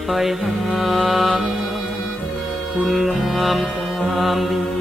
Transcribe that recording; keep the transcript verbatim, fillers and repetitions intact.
ไปหา คุณงามความดี